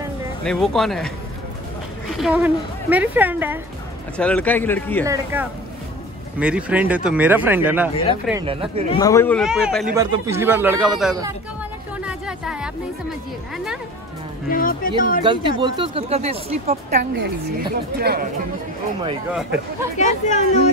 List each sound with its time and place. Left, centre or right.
0.4 s speech: centre
2.1 s speech: centre
4.2 s speech: centre
5.0 s a man's voice: centre
7.9 s speech: centre
8.3 s a man's voice: centre
8.9 s a man's voice: centre
12.0 s a sound: centre
14.5 s speech: left
15.2 s speech: centre
17.0 s a woman's voice: right
20.0 s speech: left